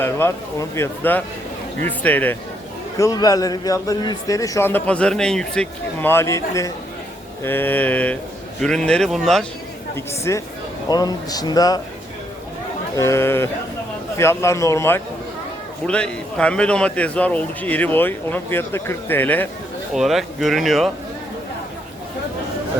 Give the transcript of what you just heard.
Var. Onun fiyatı da 100 TL. Kıl biberlerin fiyatları 100 TL. Şu anda pazarın en yüksek maliyetli ürünleri bunlar. İkisi. Onun dışında fiyatlar normal. Burada pembe domates var. Oldukça iri boy. Onun fiyatı da 40 TL olarak görünüyor.